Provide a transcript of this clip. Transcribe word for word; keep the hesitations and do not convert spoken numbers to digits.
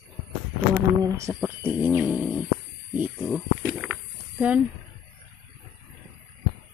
Warna merah seperti ini gitu. Dan.